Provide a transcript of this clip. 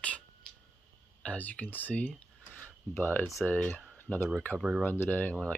as you can see, but it's another recovery run today, only like